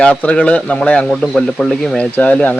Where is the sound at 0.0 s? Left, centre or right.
Centre.